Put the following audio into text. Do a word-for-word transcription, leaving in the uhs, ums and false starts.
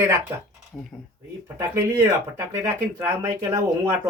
રાખતા. એ ફટાકડી લઈ આવ્યા, ફટાકડી રાખીને ત્રામાં કે લાવો હું આટો.